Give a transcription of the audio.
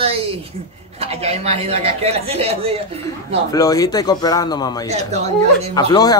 Ay, ya imagino que aquel así le decía. No. Flojita y cooperando, mamayita. Afloje.